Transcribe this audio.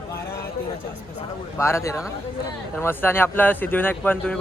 12-13च्या आसपास. 12-13 ना? तर मस्त. आणि आपला सिद्धिविनायक पण तुम्ही.